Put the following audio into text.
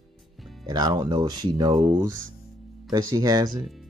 And I don't know if she knows that she has it.